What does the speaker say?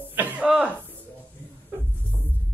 Oh.